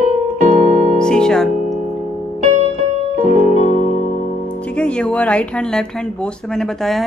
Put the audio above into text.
C sharp. ठीक है, ये हुआ right hand left hand both से मैंने बताया है।